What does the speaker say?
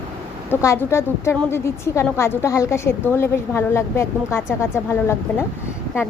তো কাজুটা দুধটার মধ্যে দিচ্ছি কেন, কাজুটা হালকা সেদ্ধ হলে বেশ ভালো লাগবে, একদম কাঁচা কাঁচা ভালো লাগবে না। তার।